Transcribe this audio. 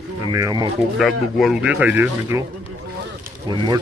અને આમાં કોક ડાક ડુક વાળું દેખાય છે મિત્રો, પણ.